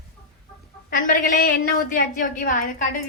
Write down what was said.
நண்பர்களே, எண்ணெய் ஊற்றியாச்சு. ஓகேவா? இது கடுகு.